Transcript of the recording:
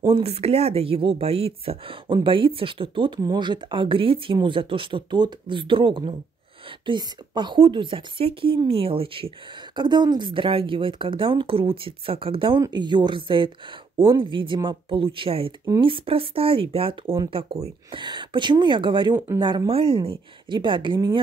Он взгляда его боится. Он боится, что тот может огреть ему за то, что тот вздрогнул. То есть, по ходу за всякие мелочи, когда он вздрагивает, когда он крутится, когда он ерзает, он, видимо, получает. Неспроста, ребят, он такой. Почему я говорю нормальный? Ребят, для меня